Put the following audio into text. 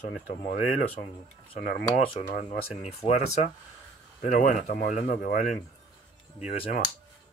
Son estos modelos, son hermosos, no hacen ni fuerza. Pero bueno, estamos hablando que valen 10 veces más.